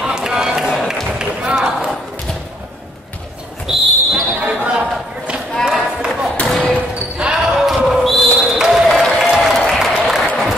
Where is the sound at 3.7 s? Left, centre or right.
Centre.